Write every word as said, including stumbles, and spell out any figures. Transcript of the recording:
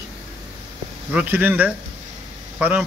Rutilin de param.